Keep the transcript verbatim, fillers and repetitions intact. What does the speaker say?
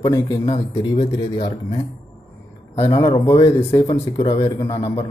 பண்ணியிருக்கீங்கன்னா அதுக்கு தெரியவே தெரியாது யாருக்குமே. அதனால் ரொம்பவே இது சேஃப் அண்ட் செக்யூராகவே இருக்குன்னு நான் நம்புறேன்.